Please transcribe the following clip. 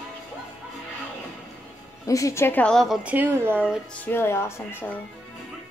You should check out level 2 though. It's really awesome, so.